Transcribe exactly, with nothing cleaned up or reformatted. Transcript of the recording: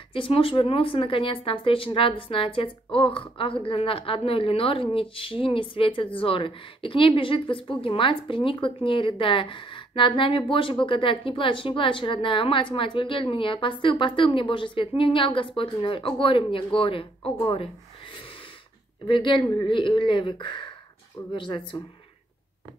Здесь муж вернулся, наконец, там встречен радостно отец. Ох, ах, для одной Леноры ничьи не светят взоры. И к ней бежит в испуге мать, приникла к ней, рыдая. Над нами Божья благодать, не плачь, не плачь, родная, мать, мать, Вильгельм мне постыл, постыл мне Божий свет, не внял Господь Леноре, о горе мне, горе, о горе. Вильгельм Левик, Übersetzung.